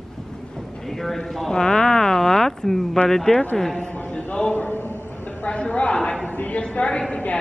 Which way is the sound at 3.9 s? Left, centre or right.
Left.